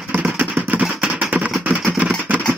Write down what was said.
(no speech)